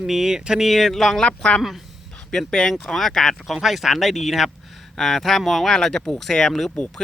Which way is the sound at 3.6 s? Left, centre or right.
Centre.